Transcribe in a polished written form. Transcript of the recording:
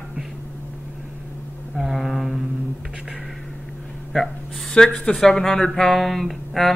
Yeah, 600 to 700 pound